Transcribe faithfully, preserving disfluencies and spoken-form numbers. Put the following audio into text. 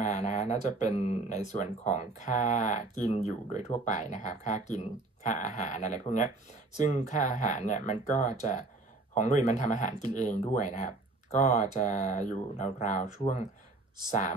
มานะน่าจะเป็นในส่วนของค่ากินอยู่โดยทั่วไปนะครับ ค่ากินค่าอาหารอะไรพวกนี้ซึ่งค่าอาหารเนี่ยมันก็จะของหนุ่ยมันทำอาหารกินเองด้วยนะครับ ก็จะอยู่ราวๆช่วง